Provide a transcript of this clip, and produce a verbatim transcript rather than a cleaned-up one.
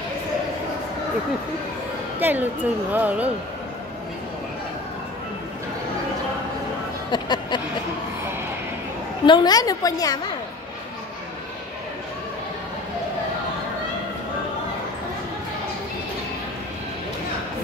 Chạy lụt rừng hả luôn. Nông nữa được qua nhà mà.